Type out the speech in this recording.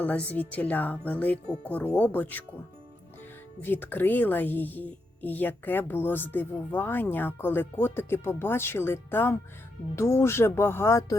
Звідтіля велику коробочку, відкрила її, і яке було здивування, коли котики побачили там дуже багато.